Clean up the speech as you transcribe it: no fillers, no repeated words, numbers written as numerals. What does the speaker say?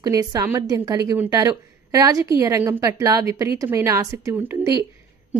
సామర్థ్యం కలిగి ఉంటారు. రాజకీయ రంగం పట్ల విపరీతమైన ఆసక్తి ఉంటుంది.